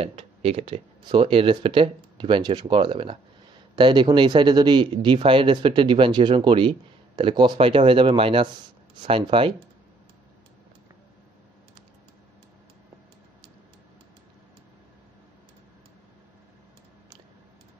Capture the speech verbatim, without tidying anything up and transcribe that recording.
এক্ষেত্রে। সো এর রেসপেক্টে ডিফারেন্সিয়েশন করা যাবে না। তাই দেখুন, এই সাইডে যদি ডি ফাইয়ের রেসপেক্টে ডিফারেন্সিয়েশন করি, তাহলে কস ফাইটা হয়ে যাবে minus sine phi.